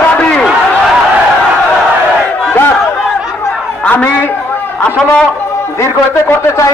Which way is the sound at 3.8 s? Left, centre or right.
Left.